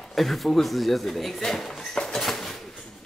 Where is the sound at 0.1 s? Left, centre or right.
Centre.